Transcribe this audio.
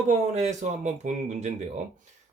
번에서 한번 본 문제인데요.